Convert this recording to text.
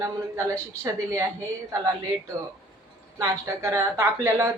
म्हणून त्याला शिक्षा दिली आहे. त्याला लेट नाश्ता करा. आता आपल्याला.